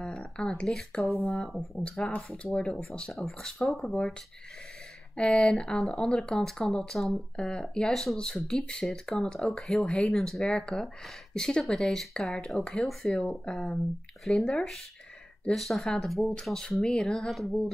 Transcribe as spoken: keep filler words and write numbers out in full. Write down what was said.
aan het licht komen of ontrafeld worden of als er over gesproken wordt. En aan de andere kant kan dat dan, uh, juist omdat het zo diep zit, kan het ook heel helend werken. Je ziet ook bij deze kaart ook heel veel um, vlinders. Dus dan gaat de boel transformeren, dan gaat de boel.